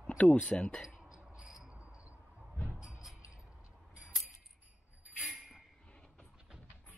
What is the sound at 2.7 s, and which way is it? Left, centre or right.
Music, centre.